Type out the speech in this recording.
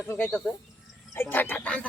গাইতাছে। এই টান, টান, টান।